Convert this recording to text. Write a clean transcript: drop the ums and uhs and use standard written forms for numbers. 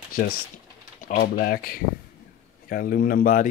Just all black. Got aluminum body.